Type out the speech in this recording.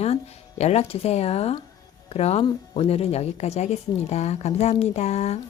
연락 주세요. 그럼 오늘은 여기까지 하겠습니다. 감사합니다.